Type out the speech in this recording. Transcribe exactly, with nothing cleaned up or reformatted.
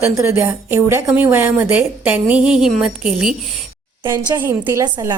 स्वातंत्र्य द्या. एवढ्या कमी वयामध्ये त्यांनी ही हिंमत केली. त्यांच्या हिमतीला सलाम.